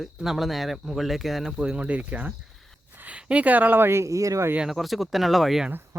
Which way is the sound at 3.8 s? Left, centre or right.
Right.